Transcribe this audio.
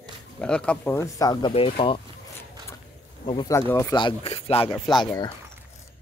Welcome po sa gabi po. Mag-flag ako, flag, flagger, flagger.